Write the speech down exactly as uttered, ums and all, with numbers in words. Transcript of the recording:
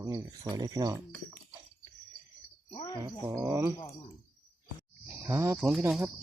นี่สวยเลยพี่น้อง ครับผม ครับผมพี่น้องครับ